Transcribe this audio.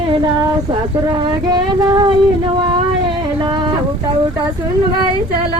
सासरा गेला इनवायला. उठा उठा सुनबाई चला.